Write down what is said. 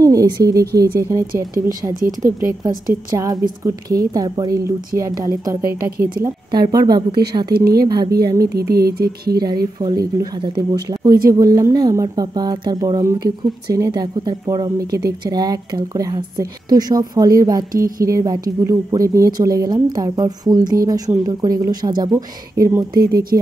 এসেই দেখি এই যে এখানে চেয়ার টেবিল সাজিয়েছে। তো ব্রেকফাস্টে চা বিস্কুট খেয়ে তারপর এই লুচি আর ডালের তরকারিটা খেয়েছিলাম। তারপর বাবুকে সাথে নিয়ে ভাবি আমি দিদি এই যে ক্ষীর আর এই ফল এগুলো সাজাতে বসলাম। ওই যে বললাম না আমার পাপা তার বড় আম্মিকে খুব চেনে, দেখো তার বড় আম্মিকে দেখছে আর এক গাল করে হাসছে। তো সব ফলের বাটি ক্ষীরের বাটিগুলো উপরে নিয়ে চলে গেলাম। তারপর ফুল দিয়ে বা সুন্দর করে এগুলো সাজাবো। এর মধ্যেই দেখি।